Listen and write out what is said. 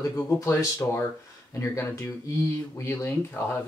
The Google Play Store, and you're going to do eWeLink. I'll have